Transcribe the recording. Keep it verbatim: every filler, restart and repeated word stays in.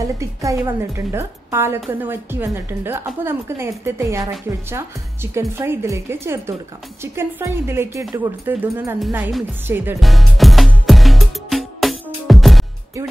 നല്ല തിക്കായി വന്നിട്ടുണ്ട്, പാലൊക്കെ ഒന്ന് വറ്റി വന്നിട്ടുണ്ട്. അപ്പോൾ നമുക്ക് നേരത്തെ തയ്യാറാക്കി വെച്ച ചിക്കൻ ഫ്രൈ ഇതിലേക്ക് ചേർത്ത് കൊടുക്കാം. ചിക്കൻ ഫ്രൈ ഇതിലേക്ക് ഇട്ട് കൊടുത്ത് ഇതൊന്ന് നന്നായി മിക്സ് ചെയ്തെടുക്കാം. ഇവിടെ